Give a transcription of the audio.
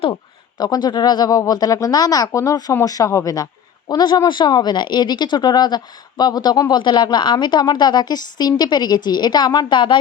তো? তখন ছোট রাজাবাবু বলতে লাগলো, না না, কোনো সমস্যা হবে না, কোনো সমস্যা হবে না। এদিকে ছোট রাজা বাবু তখন বলতে লাগলো, আমি তো আমার দাদাকে চিনতে পেরে গেছি, এটা আমার দাদাই।